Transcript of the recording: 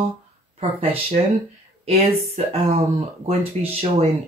Profession is going to be showing.